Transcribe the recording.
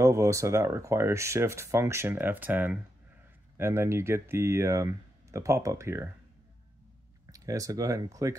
Lenovo, so that requires Shift Function F10, and then you get the pop-up here. Okay, so go ahead and click